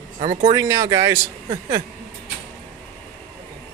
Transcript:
I'm recording now, guys.